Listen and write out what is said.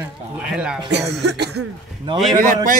No, y después.